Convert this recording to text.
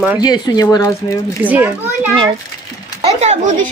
Есть у него разные. Где? Нет. Это будущее.